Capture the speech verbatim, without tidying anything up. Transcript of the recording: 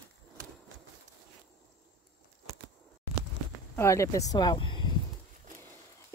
Olha, pessoal.